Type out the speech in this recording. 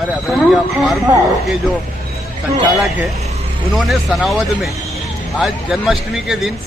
हमारे अभय फार्म के जो संचालक है उन्होंने सनावद में आज जन्माष्टमी के दिन